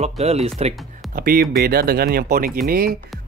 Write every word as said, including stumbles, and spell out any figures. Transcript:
Ke listrik. Tapi beda dengan yang Phoenix ini.